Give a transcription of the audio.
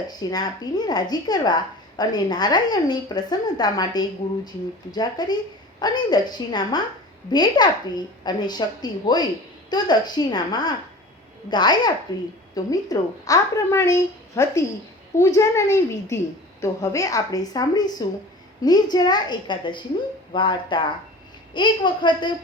દક્ષિણા આપીને રાજી કરવા અને નારાયણની પ્રસન્નતા માટે ગુરુજીની પૂજા કરી અને દક્ષિણામાં ભેટ આપવી અને શક્તિ હોય તો દક્ષિણામાં ગાય આપવી. તો મિત્રો, આ પ્રમાણે હતી પૂજન અને વિધિ. તો હવે આપણે સાંભળીશું નિર્જળા એકાદશીની વાર્તા. એક વખત.